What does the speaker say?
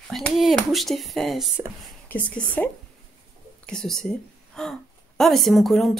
Allez, bouge tes fesses. Qu'est-ce que c'est? Qu'est-ce que c'est? Ah, mais c'est mon collant de